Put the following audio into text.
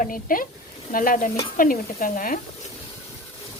பண்ணிவிட்டு நல்லா அதை மிக்ஸ் பண்ணி விட்டுக்கோங்க.